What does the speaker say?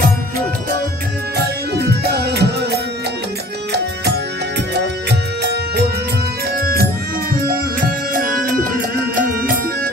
(no speech)